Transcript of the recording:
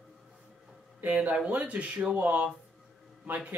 And I wanted to show off my